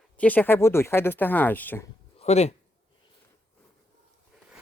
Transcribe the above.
Ті ще хай будуть, хай достигають ще. Ходи.